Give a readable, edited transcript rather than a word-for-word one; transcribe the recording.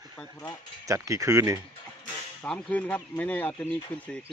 ไปธุระ จัดกี่คืนนี่ 3 คืนครับ ไม่แน่อาจจะมีคืนสี่คืน